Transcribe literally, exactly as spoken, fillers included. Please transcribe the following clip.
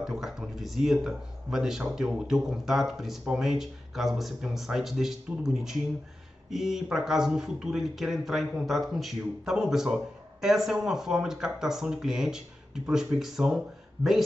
O teu cartão de visita, vai deixar o teu, teu contato principalmente, caso você tenha um site, deixe tudo bonitinho e para caso no futuro ele queira entrar em contato contigo. Tá bom, pessoal? Essa é uma forma de captação de cliente, de prospecção bem